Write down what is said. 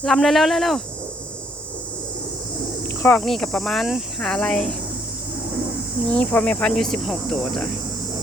ลำเร็วๆเร็วๆคอกนี่ก็ประมาณหาอะไร นี่พ่อแม่พันธุ์อยู่16ตัวจ้ะ